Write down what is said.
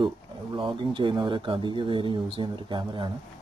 Vlogging ചെയ്യുന്നവരൊക്കെ അധിക പേരും use ചെയ്യുന്നൊരു ക്യാമറയാണ്.